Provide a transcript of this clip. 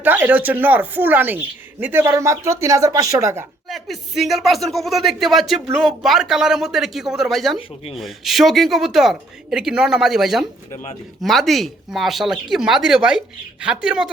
এটা হচ্ছে নর, ফুল রানিং, নিতে পারবেন মাত্র 3500 টাকা। এক piece single person কবুতর দেখতে পাচ্ছি ব্লু বার কালারের মধ্যে। এটা কি কবুতর ভাইজান? শোকিং ভাই। শৌখিন কবুতর। এটা কি নর না মাদি ভাইজান? এটা মাদি। মাদি, মাশাআল্লাহ, কি মাদি রে ভাই, হাতির মতো।